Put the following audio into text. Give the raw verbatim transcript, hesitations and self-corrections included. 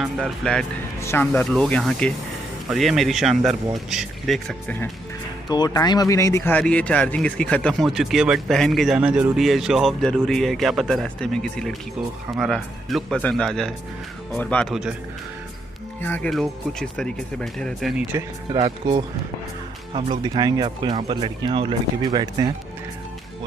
शानदार फ्लैट, शानदार लोग यहाँ के, और ये मेरी शानदार वॉच देख सकते हैं। तो टाइम अभी नहीं दिखा रही है, चार्जिंग इसकी ख़त्म हो चुकी है, बट पहन के जाना ज़रूरी है, शो ऑफ ज़रूरी है। क्या पता रास्ते में किसी लड़की को हमारा लुक पसंद आ जाए और बात हो जाए। यहाँ के लोग कुछ इस तरीके से बैठे रहते हैं नीचे। रात को हम लोग दिखाएंगे आपको, यहाँ पर लड़कियाँ और लड़के भी बैठते हैं।